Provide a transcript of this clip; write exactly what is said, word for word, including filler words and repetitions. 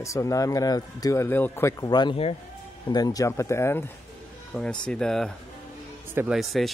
So now I'm gonna do a little quick run here and then jump at the end. We're gonna see the stabilization.